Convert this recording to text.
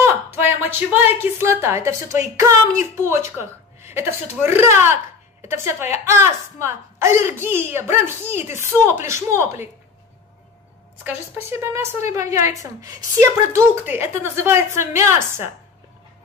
Твоя мочевая кислота, это все твои камни в почках, это все твой рак, это вся твоя астма, аллергия, бронхиты, сопли, шмопли. Скажи спасибо мясу, рыбам, яйцам. Все продукты, это называется мясо.